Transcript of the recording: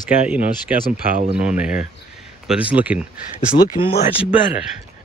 It's got, you know, it's got some pollen on there, but it's looking much better.